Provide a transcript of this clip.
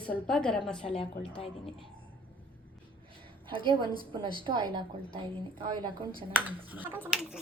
ಸ್ವಲ್ಪ ಗರಂ ಮಸಾಲೆ ಹಾಕ್ಕೊಳ್ತಾ ಇದ್ದೀನಿ. ಹಾಗೆ 1 ಸ್ಪೂನಷ್ಟು ಆಯಿಲ್ ಹಾಕ್ಕೊಳ್ತಾ ಇದ್ದೀನಿ. ಆಯಿಲ್ ಹಾಕೊಂಡು ಚೆನ್ನಾಗಿ ಮಿಕ್ಸ್ ಮಾಡಿ.